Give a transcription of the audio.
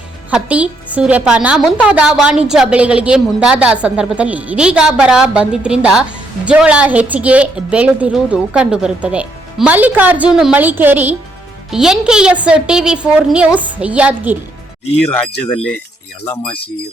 ಹತ್ತಿ, ಸೂರ್ಯಪಾನ ಮುಂತಾದ ವಾಣಿಜ್ಯ ಬೆಳೆಗಳಿಗೆ ಮುಂದಾದ ಸಂದರ್ಭದಲ್ಲಿ ಇದೀಗ ಬರ ಬಂದಿದ್ರಿಂದ ಜೋಳ ಹೆಚ್ಚಿಗೆ ಬೆಳೆದಿರುವುದು ಕಂಡುಬರುತ್ತದೆ. Mallikarjun Malikeri, NKS TV 4 news, Yadgir. ಇಡೀ ರಾಜ್ಯದಲ್ಲೇ ಎಳ್ಳಮಾಸಿ.